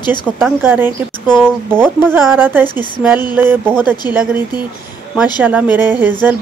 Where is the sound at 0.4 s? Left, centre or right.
Centre.